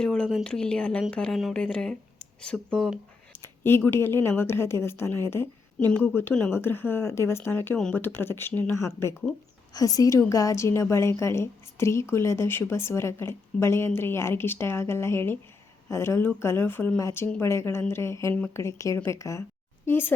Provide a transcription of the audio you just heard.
ಒಳಗಂತೂ ಇಲ್ಲಿ ಅಲಂಕಾರ ನೋಡಿದರೆ ಸೂಪರ್. ಈ ಗುಡಿಯಲ್ಲಿ ನವಗ್ರಹ ದೇವಸ್ಥಾನ ಇದೆ. ನಿಮಗೂ ಗೊತ್ತು, ನವಗ್ರಹ ದೇವಸ್ಥಾನಕ್ಕೆ 9 ಪ್ರದಕ್ಷಿಣೆಯನ್ನು ಹಾಕಬೇಕು. ಹಸಿರು ಗಾಜಿನ ಬಳೆಗಳೇ, ಸ್ತ್ರೀ ಕುಲದ ಶುಭ ಸ್ವರಗಳೇ. ಬಳೆ ಅಂದರೆ ಯಾರಿಗಿಷ್ಟ ಆಗಲ್ಲ ಹೇಳಿ? ಅದರಲ್ಲೂ ಕಲರ್ಫುಲ್ ಮ್ಯಾಚಿಂಗ್ ಬಳೆಗಳಂದರೆ ಹೆಣ್ಮಕ್ಳಿಗೆ ಕೇಳಬೇಕಾ? ಈ.